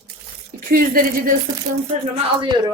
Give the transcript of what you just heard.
200 derecede ısıttığım fırınıma alıyorum.